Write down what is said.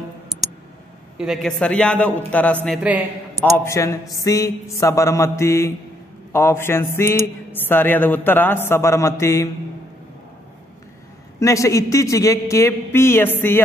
ಇದಕ್ಕೆ ಸರಿಯಾದ ಉತ್ತರ ಸ್ನೇಹಿತರೆ option C Sabarmati. Option C ಸರಿಯಾದ ಉತ್ತರ ಸಬರ್ಮತಿ. ನೆಕ್ಸ್ಟ್, ಇತ್ತೀಚೆಗೆ ಕೆಪಿಎಸ್ಸಿಯ